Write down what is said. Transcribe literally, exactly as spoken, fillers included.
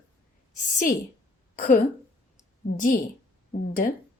C. K. D. D.